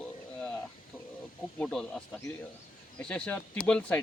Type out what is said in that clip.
खूप मोठो आसता की अशे अशे तिबल सायड.